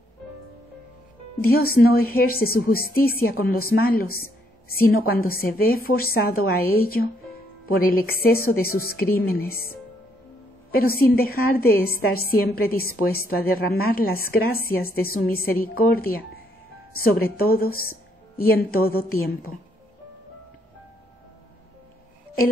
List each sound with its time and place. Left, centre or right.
1.5 s a woman's voice: left